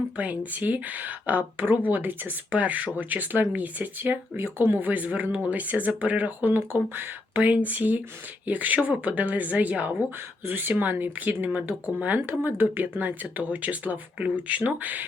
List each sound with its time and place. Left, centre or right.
0.2 s speech: right
4.9 s speech: right
11.5 s speech: right